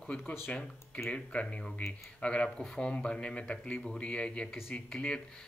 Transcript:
खुद को स्वयं क्लियर करनी होगी। अगर आपको फॉर्म भरने में तकलीफ हो रही है या किसी क्लियर